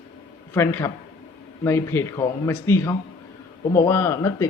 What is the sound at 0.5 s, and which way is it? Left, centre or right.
Speech, centre.